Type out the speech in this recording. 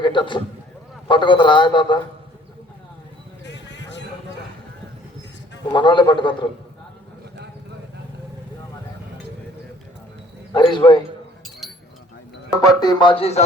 పట్టుకోతారా తాత? మనోళ్ళే పట్టుకోతారు. హరీష్ భాయ్ పార్టీ మాజీ.